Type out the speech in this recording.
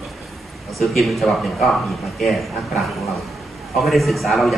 หนังสือพิมพ์ฉบับหนึ่งก็มีมาแก้นักปราชญ์ของเราเขาไม่ได้ศึกษาเราอย่าง